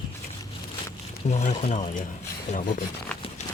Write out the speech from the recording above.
น้อยคนเอาเดียวคนเอาบ่เป็น